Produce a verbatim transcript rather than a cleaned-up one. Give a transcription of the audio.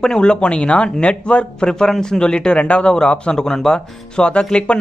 பண்ணி உள்ளே போனீங்கன்னா நெட்வொர்க் ப்ரிஃபரன்ஸ்னு சொல்லிட்டு ரெண்டாவதாக ஒரு ஆப்ஷன் இருக்கும் நண்பா. ஸோ அதை கிளிக் பண்ண.